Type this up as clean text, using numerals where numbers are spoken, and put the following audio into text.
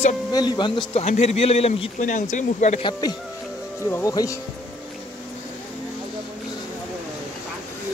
बेली भन् जस्तो हामी फेरि बेला बेलामा गीत पनि आउँछ कि मुखबाट फ्याट्टै के भएको खै।